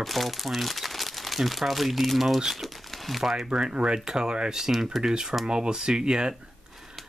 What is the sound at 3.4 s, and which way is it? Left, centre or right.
Speech, centre.